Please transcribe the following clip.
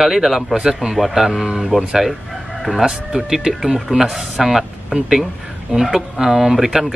Kali dalam proses pembuatan bonsai tunas, titik tumbuh tunas sangat penting untuk memberikan.